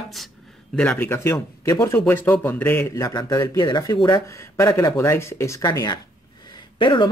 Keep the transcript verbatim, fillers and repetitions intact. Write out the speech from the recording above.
De la aplicación, que por supuesto pondré la planta del pie de la figura para que la podáis escanear. Pero lo